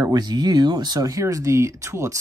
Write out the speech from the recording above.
With you. So here's the tool.